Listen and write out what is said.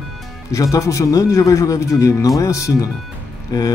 Já está funcionando e já vai jogar videogame. Não é assim, galera.